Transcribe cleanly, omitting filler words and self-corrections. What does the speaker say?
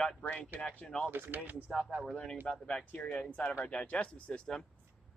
Gut-brain connection, all this amazing stuff that we're learning about the bacteria inside of our digestive system.